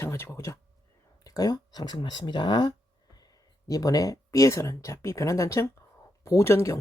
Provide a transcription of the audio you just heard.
마찬가지고, 그죠? 될까요? 상승 맞습니다. 이번에 B에서는, 자, B 변환단층 보전경.